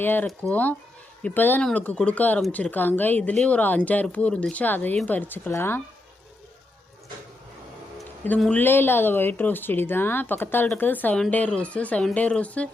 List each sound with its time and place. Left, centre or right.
0.0 s speech: left
0.5 s speech: left
1.7 s speech: left
4.5 s speech: left
5.5 s speech: left
8.5 s speech: left